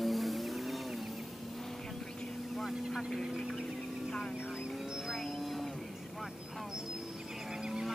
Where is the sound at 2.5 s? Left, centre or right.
Centre.